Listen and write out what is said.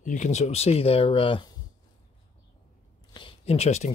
You can sort of see their interesting